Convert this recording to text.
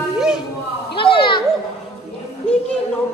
Gimana? Niki.